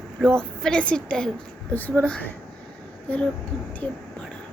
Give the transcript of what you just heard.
ഒരു ഓഫറസ് ഇട്ടായിരുന്നു. പക്ഷെ ഇവിടെ ഒരു പുതിയ പടം.